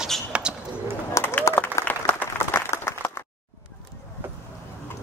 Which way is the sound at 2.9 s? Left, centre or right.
Left.